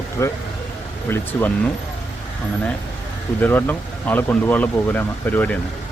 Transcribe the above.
Doctor വിളിച്ചു വന്നു. അങ്ങനെ കുതിരവട്ടം ആളെ കൊണ്ടുപോകാനുള്ള പ്രോഗ്രാം പരിപാടിയാണ്.